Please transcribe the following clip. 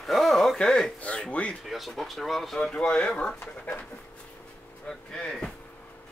Oh, okay. All right. Sweet. You got some books there, Wallace? So do I ever? Okay.